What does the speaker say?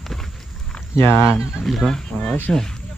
Yan, di ba? Oh, ayos na.